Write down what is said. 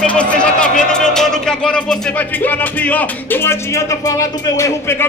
Você já tá vendo, meu mano, que agora você vai ficar na pior. Não adianta falar do meu erro, pegar.